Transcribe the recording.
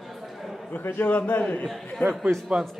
Выходила на берег. Как по-испански.